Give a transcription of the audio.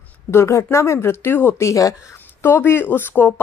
दुर्घटना में मृत्यु होती है तो भी उसको।